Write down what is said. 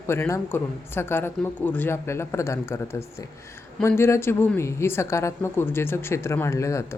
परिणाम करून सकारात्मक ऊर्जा आपल्याला प्रदान करत असते. मंदिराची भूमी ही सकारात्मक ऊर्जेचं क्षेत्र मानलं जातं.